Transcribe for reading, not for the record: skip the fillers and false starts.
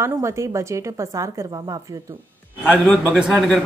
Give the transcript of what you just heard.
મતે બજેટ પસાર કરવામાં આવ્યું હતું. આજરોજ બગસરા નગર.